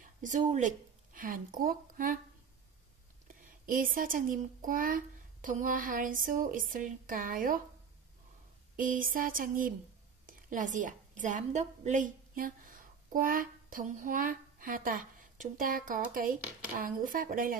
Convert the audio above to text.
Du lịch Hàn Quốc ha. 이사장님과 통화할 수 있을까요? 이사장님 là gì ạ? Giám đốc Lee nha. Qua 통화하다. Chúng ta có cái ngữ pháp ở đây là.